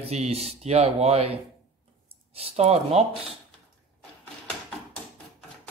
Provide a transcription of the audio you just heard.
These DIY star knobs.